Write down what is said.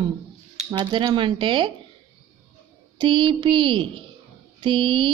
మధురం అంటే తీపి.